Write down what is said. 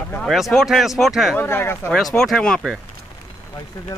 वो स्पॉट है, स्पॉट है, वो स्पॉट है वहाँ पे।